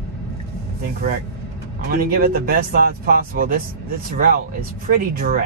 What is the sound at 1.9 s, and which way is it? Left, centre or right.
Speech, right.